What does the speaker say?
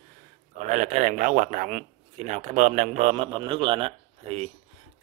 Còn đây là cái đèn báo hoạt động, khi nào cái bơm đang bơm á, bơm nước lên á thì.